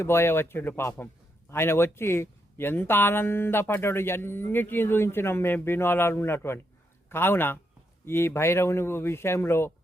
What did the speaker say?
బోయ వచ్చిండు పాపం. ఆయన వచ్చి ఎంత ఆనందపడ్డాడు, అన్నిటినీ చూపించినాం మేము బినోలాలు ఉన్నటువంటి. కావున ఈ భైరవుని విషయంలో.